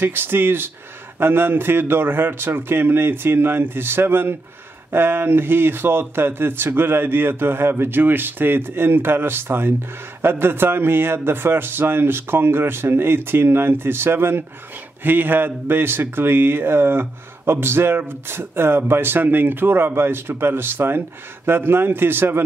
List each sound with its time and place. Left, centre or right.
0.0 s a man's voice: right